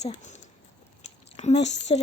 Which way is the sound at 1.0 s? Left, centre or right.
Left.